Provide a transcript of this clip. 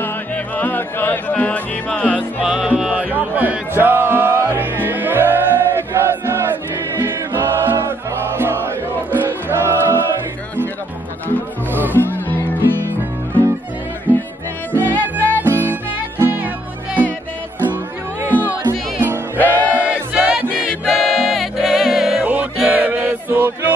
Njima kad na njima spavaju bećari, ej, kad na njima spavaju bećari. Petre, Sveti Petre, u tebe su ključi. Ej, Sveti Petre, u tebe su ključi.